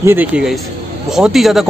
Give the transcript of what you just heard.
ये देखिए गाइस, बहुत ही ज़्यादा।